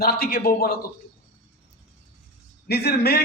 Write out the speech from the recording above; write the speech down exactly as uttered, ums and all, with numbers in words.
নাতিকে বউ বানাও ততটুকু, নিজের মেয়ে।